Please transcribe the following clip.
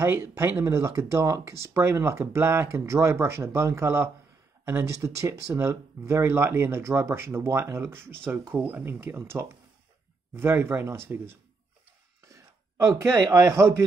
Paint them in like a dark, spray them in like a black and dry brush in a bone color, and then just the tips in a very lightly in a dry brush in the white, and it looks so cool, and ink it on top. Very, very nice figures. Okay, I hope you